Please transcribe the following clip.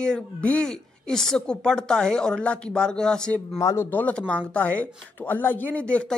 भी इसको पढ़ता है और अल्लाह की बारगाह से मालो दौलत मांगता है तो अल्लाह ये नहीं देखता।